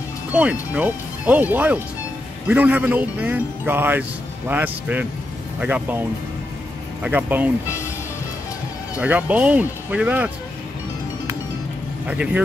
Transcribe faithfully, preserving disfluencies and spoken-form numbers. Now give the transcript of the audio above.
Coin. No. Oh, wild. We don't have an old man. Guys, last spin. I got boned. I got boned. I got boned. Look at that. I can hear.